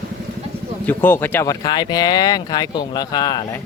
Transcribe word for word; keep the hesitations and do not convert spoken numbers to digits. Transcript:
อยู่โคกเขาเจ้าผัดขายแพงขายโกงราคาอะไร